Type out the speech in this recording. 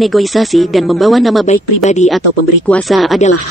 Negosiasi dan membawa nama baik pribadi atau pemberi kuasa adalah.